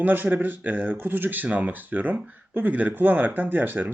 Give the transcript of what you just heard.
Bunları şöyle bir kutucuk içine almak istiyorum. Bu bilgileri kullanaraktan diğer şeylerimizi